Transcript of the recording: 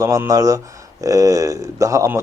Zamanlarda daha amatör.